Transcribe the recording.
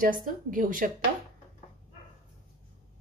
जास्त घेऊ शकता.